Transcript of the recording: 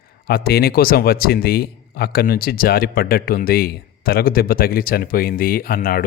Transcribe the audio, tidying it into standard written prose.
ఆ తేనె కోసం వచ్చింది, అక్కడి నుంచి జారి పడ్డట్టుంది, తలకు దెబ్బ తగిలి చనిపోయింది అన్నాడు.